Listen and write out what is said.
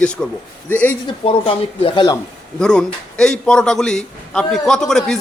জিজ্ঞেস করবো যে এই যে পরোটা আমি একটু দেখালাম, ধরুন এই পরোটাগুলি আপনি কত করে পিস?